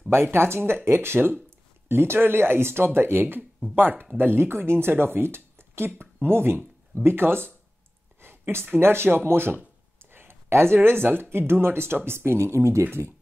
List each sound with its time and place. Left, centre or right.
0.1 s speech: right